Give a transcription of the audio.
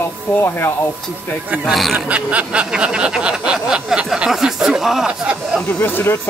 Auch vorher aufzustecken. Das ist zu hart. Und du wirst die Lüüd